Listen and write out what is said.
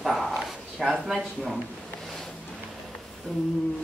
Так, сейчас начнем.